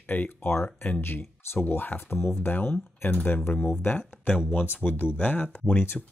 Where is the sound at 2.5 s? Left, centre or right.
Left.